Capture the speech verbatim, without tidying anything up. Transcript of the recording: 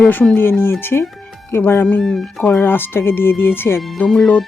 রসুন দিয়ে নিয়েছি। এবার আমি কড়ার আঁচটাকে দিয়ে দিয়েছি একদম লো।